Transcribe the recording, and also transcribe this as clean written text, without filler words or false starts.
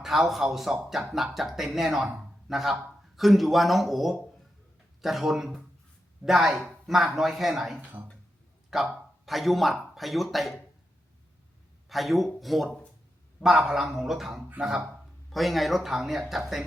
เท้าเข่าศอกจัดหนักจัดเต็มแน่นอนนะครับ ขึ้นอยู่ว่าน้องโอ จะทนได้มากน้อยแค่ไหน ครับ กับพายุหมัด พายุเตะ พายุโหด บ้าพลังของรถถังนะครับ เพราะยังไงรถถังเนี่ยจัดเต็ม